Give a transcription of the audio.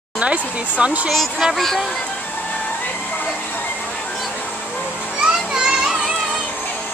Nice with these sunshades and everything.